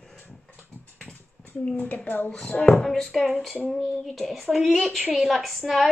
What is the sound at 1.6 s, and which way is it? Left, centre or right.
Speech, left.